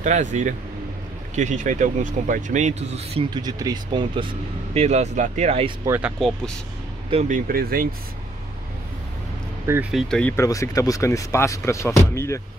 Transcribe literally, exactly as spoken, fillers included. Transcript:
Traseira. Aqui a gente vai ter alguns compartimentos, o cinto de três pontas pelas laterais, porta-copos também presentes. Perfeito aí para você que está buscando espaço para sua família.